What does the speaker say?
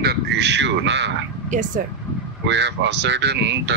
That issue, na? Yes, sir. We have ascertained.